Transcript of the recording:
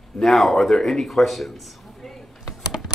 Now, are there any questions?